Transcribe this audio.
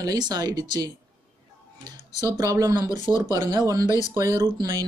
ஆயிடுச்சு. So problem number 4 பாருங்கள். 1 by square root minus.